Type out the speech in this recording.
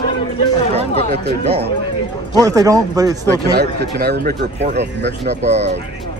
But if they don't, Well, if they don't, but it still can I make a report of messing up?